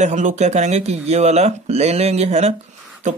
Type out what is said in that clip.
हम लोग क्या करेंगे कि ये वाला ले लेंगे, है ना। तो।